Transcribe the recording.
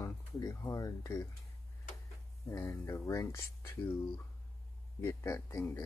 Pretty hard to, and a wrench to get that thing to